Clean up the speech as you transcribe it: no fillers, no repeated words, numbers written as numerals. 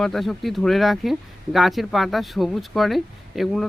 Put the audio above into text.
শক্তি ধরে রাখে, গাছের পাতা সবুজ করে। এগুলো।